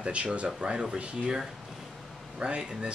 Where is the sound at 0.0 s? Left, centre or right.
Right.